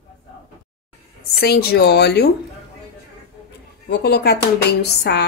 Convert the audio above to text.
100 de óleo. Vou colocar também o sal.